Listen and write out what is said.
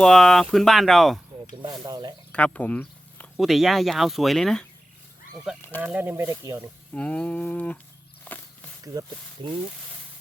วพื้นบ้านเรา เออเป็นบ้านเราแหละ ครับผมอู้แต่หญ้ายาวสวยเลยนะ มันก็นานแล้วนี่ไม่ได้เกี่ยวนี่ อ๋อ เกือบจะถึง